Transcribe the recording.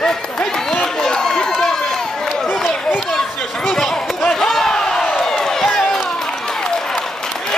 Take it. Keep it going, man. Move on it, move on it, Move on it, move on it.